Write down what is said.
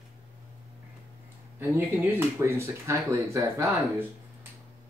And you can use the equations to calculate exact values.